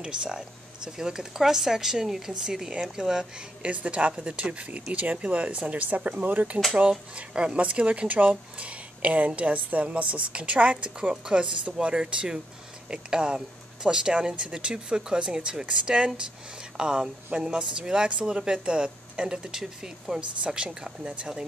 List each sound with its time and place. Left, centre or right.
0.0 s speech: centre
3.6 s speech: right